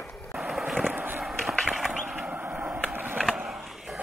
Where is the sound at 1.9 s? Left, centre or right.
Centre.